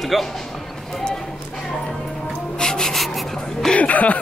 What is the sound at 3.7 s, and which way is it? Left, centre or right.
Speech, left.